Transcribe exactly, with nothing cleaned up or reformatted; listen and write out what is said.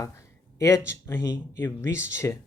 H અહીં એ વીસ છે.